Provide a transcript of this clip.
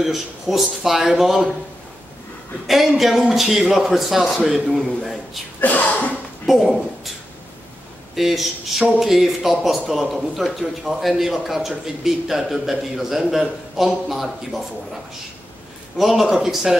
Bizonyos host file-ban, hogy engem úgy hívnak, hogy 127.001. Pont. És sok év tapasztalata mutatja, hogy ha ennél akár csak egy bittel többet ír az ember, az már hibaforrás. Vannak, akik szeretnek.